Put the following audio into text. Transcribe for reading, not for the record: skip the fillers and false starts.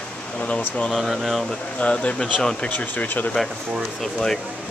I don't know what's going on right now, but they've been showing pictures to each other back and forth of like